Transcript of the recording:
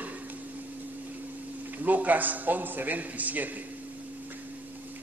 Lucas 11:27.